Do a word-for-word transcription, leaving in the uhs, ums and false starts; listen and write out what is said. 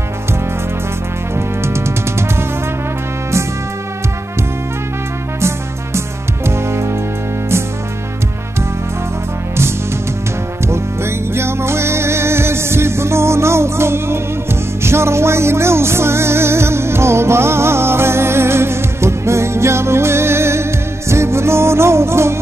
قد من جرويس بنونوخم شروين وصن وباري قد من جرويس بنونوخم.